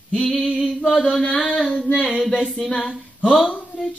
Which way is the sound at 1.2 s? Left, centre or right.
Left.